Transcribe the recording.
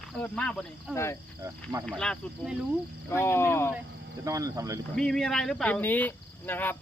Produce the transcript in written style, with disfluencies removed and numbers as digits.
เอิดมากบ่นี่ ใช่ เออมาทำไม ล่าสุดผม ไม่รู้ ก็ ยังไม่รู้เลย จะนอนทำอะไรหรือเปล่า มีอะไรหรือเปล่า คลิปนี้นะครับ